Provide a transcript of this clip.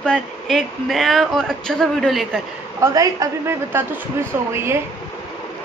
पर एक नया और अच्छा सा वीडियो लेकर। और गाइस अभी मैं बता दूँ, सुबह सो गई है।